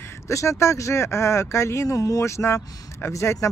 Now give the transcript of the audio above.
Точно так же калину можно взять на